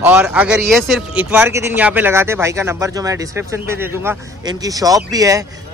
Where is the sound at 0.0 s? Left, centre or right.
Centre.